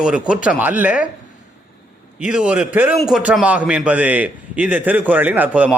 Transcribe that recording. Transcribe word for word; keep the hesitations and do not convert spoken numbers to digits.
ஒரு குற்றம் அல்ல, இது ஒரு பெரும் குற்றமாகும் என்பது இந்த திருக்குறளின் அற்புதமான.